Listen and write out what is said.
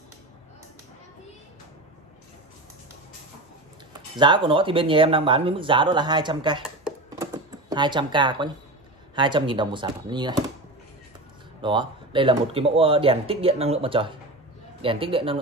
Giá của nó thì bên nhà em đang bán với mức giá đó là 200k. 200k có nhé. 200.000 đồng một sản phẩm như này. Đó, đây là một cái mẫu đèn tích điện năng lượng mặt trời. Đèn tích điện năng lượng.